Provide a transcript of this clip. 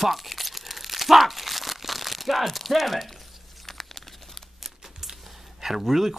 Fuck! Fuck! God damn it! Had a really